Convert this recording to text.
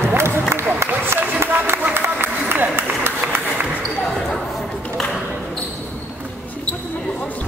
Dobrze, Kuba. Do trzecim razu.